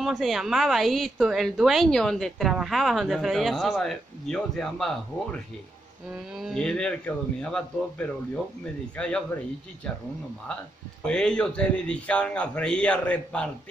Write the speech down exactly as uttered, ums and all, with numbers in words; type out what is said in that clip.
¿Cómo se llamaba ahí tu, el dueño donde trabajabas, donde Donde freías trabajaba, yo se llama Jorge. Mm. Y él era el que dominaba todo, pero yo me dedicaba ya a freír chicharrón nomás. Ellos se dedicaban a freír, a repartir.